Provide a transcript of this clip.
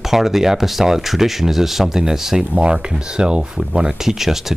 Part of the apostolic tradition? Is this something that St. Mark himself would want to teach us to